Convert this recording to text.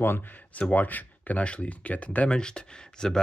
One, the watch can actually get damaged. The